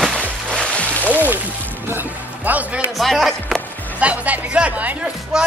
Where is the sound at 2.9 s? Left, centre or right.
Centre.